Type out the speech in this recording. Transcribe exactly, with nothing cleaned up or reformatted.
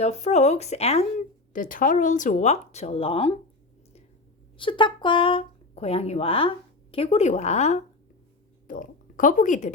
The frogs and the turtles walked along. 수탉과 고양이와 개구리와 또 거북이들이.